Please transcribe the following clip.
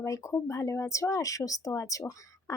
সবাই খুব ভালো আছো আর সুস্থ আছো।